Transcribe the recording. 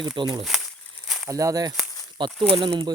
കിട്ടുമെന്നുള്ളത്. അല്ലാതെ 10 കൊല്ലം മുമ്പ്.